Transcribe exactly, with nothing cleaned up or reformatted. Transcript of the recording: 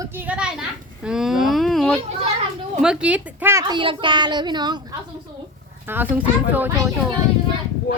มื่อกี้ก็ได้นะ อืม ไม่เชื่อทำดู เมื่อกี้ท่าตีลังกาเลยพี่น้อง เอาสูงสูง เอาสูงสูงๆโชว์โชว์โชว์ ยืนเลย